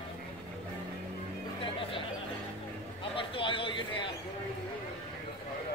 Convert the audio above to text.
How much do I owe you now?